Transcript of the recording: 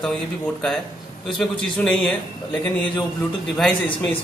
ये भी बोट का है, तो इसमें कुछ इशू नहीं है, लेकिन ये जो ब्लूटूथ डिवाइस है इसमें।